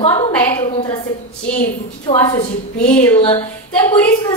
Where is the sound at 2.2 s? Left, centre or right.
Centre.